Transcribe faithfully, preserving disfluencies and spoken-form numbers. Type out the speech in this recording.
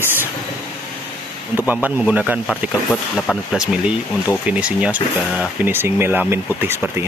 Untuk papan menggunakan particle board delapan belas mili, untuk finishingnya sudah finishing melamin putih seperti ini.